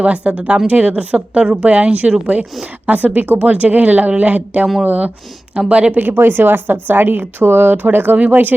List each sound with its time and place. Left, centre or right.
0.0 s speech: right
6.0 s speech: right